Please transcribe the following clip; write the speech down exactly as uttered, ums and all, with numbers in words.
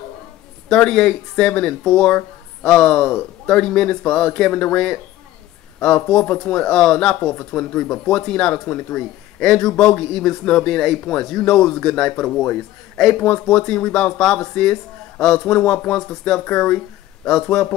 thirty-eight, seven, and four. Uh, thirty minutes for uh, Kevin Durant. Uh, four for twenty. Uh, not four for twenty-three, but fourteen out of twenty-three. Andrew Bogut even snubbed in eight points. You know it was a good night for the Warriors. eight points, fourteen rebounds, five assists. Uh, twenty-one points for Steph Curry. Uh, twelve.